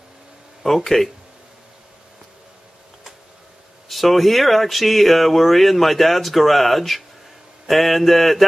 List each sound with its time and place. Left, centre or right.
0.8 s speech: centre
3.9 s speech: centre